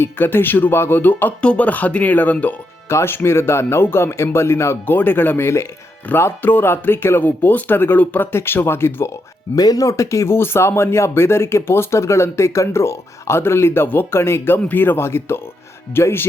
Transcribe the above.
ಈ ಕಥೆ ಶುರುವಾಗೋದು ಅಕ್ಟೋಬರ್ 17ರಂದು. ಕಾಶ್ಮೀರದ ನೌಗಾಮ್ ಎಂಬಲ್ಲಿನ ಗೋಡೆಗಳ ಮೇಲೆ ರಾತ್ರೋರಾತ್ರಿ ಕೆಲವು ಪೋಸ್ಟರ್ಗಳು ಪ್ರತ್ಯಕ್ಷವಾಗಿದ್ವು. ಮೇಲ್ನೋಟಕ್ಕೆ ಇವು ಸಾಮಾನ್ಯ ಬೆದರಿಕೆ ಪೋಸ್ಟರ್ಗಳಂತೆ ಕಂಡ್ರು ಅದರಲ್ಲಿದ್ದ ಒಕ್ಕಣೆ ಗಂಭೀರವಾಗಿತ್ತು. ಜೈಷ್.